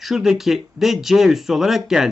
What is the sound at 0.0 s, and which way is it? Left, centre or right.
Speech, centre.